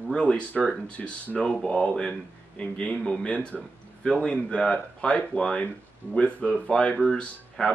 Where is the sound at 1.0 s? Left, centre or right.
Left.